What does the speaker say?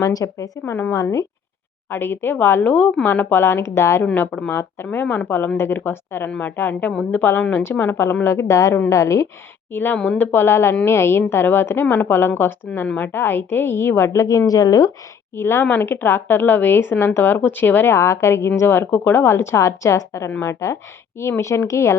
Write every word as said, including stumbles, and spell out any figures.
అని చెప్పేసి మనం వాళ్ళని అడిగితే వాళ్ళు మన పొలానికి దారి ఉన్నప్పుడు మాత్రమే మన పొలం దగ్గరికి వస్తారనమాట. అంటే ముందు పొలం నుంచి మన పొలంలోకి దారి ఉండాలి. ఇలా ముందు పొలాలన్నీ అయిన తర్వాతనే మన పొలంకి వస్తుందన్నమాట. అయితే ఈ వడ్ల గింజలు ఇలా మనకి ట్రాక్టర్లో వేసినంత వరకు చివరి ఆఖరి గింజ వరకు కూడా వాళ్ళు ఛార్జ్ చేస్తారనమాట. ఈ మిషన్కి ఎలా.